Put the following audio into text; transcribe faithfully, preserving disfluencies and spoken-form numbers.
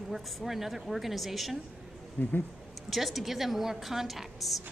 Work for another organization Mm-hmm. just to give them more contacts.